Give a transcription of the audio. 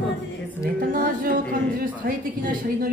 ネタの味を感じる最適なシャリの。